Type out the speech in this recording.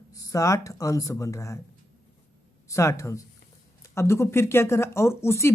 60 अंश बन रहा है, 60 अंश। अब देखो फिर क्या कर रहा है, और उसी